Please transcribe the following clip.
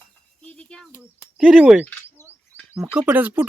केली की आंघोळ. केली होय? मग कपड्याचं पुट.